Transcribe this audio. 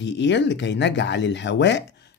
The air، لكي نجعل الهواء.